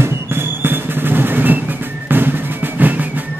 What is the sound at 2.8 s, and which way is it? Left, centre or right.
Music, right.